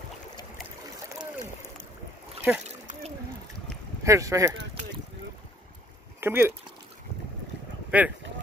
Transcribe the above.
Here. Here it is, right here. Come get it. Vader.